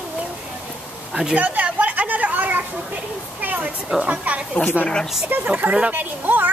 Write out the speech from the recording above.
Audrey. So another otter actually bit his tail and took a chunk out of his That's not ours. It doesn't hurt him anymore.